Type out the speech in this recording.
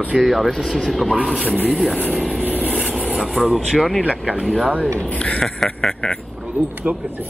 Sí, a veces sí, como dices, envidia. La producción y la calidad de producto que se